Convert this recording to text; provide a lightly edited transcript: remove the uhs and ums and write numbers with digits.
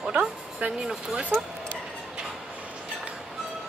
Oder? Werden die noch größer?